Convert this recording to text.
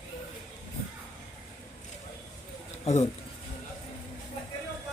அது வரைக்கும்.